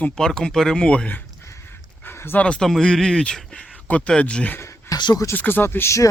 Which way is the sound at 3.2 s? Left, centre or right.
Centre.